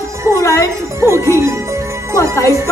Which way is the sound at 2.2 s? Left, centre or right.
Left.